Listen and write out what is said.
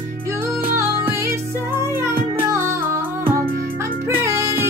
You always say I'm wrong. I'm pretty.